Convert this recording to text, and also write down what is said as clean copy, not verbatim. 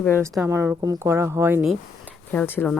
বেরেস্তা আমার ওরকম করা হয়নি, খেয়াল ছিল না।